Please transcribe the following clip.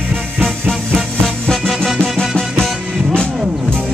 (no speech)